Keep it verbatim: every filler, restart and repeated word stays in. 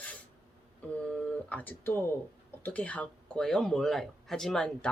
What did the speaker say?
음, 아직도 어떻게 할 거예요? 몰라요. 하지만.